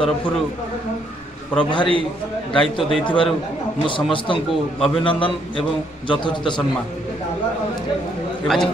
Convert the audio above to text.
ତରଫରୁ ପ୍ରଭାରୀ ଦାୟିତ୍ୱ ଦେଇଥିବାରୁ ମୁଁ ସମସ୍ତଙ୍କୁ ଅଭିନନ୍ଦନ ଏବଂ ଯଥୋଚିତ ସମ୍ମାନ। ଏବଂ।